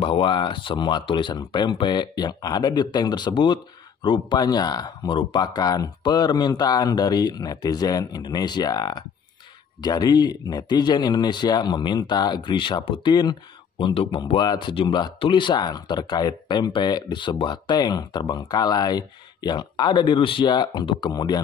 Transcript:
Bahwa semua tulisan pempek yang ada di tank tersebut rupanya merupakan permintaan dari netizen Indonesia. Jadi netizen Indonesia meminta Grisha Putin untuk membuat sejumlah tulisan terkait pempek di sebuah tank terbengkalai yang ada di Rusia untuk kemudian.